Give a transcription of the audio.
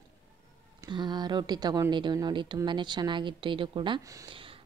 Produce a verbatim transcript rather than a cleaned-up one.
ರೋಟಿ ತೊಗೊಂಡಿದ್ದೀವಿ ನೋಡಿ, ತುಂಬಾ ಚೆನ್ನಾಗಿತ್ತು ಇದು ಕೂಡ.